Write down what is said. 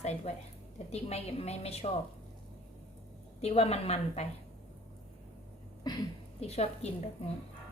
ใส่ด้วย แต่ติ๊กไม่ชอบ ติ๊กว่ามันมันไป ติ๊กชอบกินแบบนี้